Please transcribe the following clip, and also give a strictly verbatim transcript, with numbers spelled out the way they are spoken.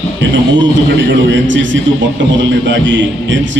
ಇನ್ನು ಮೂರು ತುಕಡಿಗಳು N C ಸಿದು. ಮೊಟ್ಟ ಮೊದಲನೇದಾಗಿ ಎನ್ ಸಿ.